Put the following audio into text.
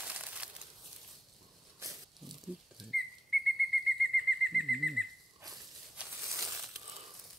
What did they? Oh no.